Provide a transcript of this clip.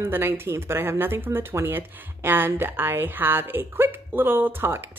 The 19th, but I have nothing from the 20th, and I have a quick little talk.